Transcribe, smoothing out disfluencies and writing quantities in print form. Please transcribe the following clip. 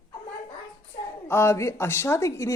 Abi aşağıda.